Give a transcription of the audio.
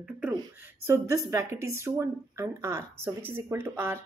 To true. So this bracket is true and R. So which is equal to R.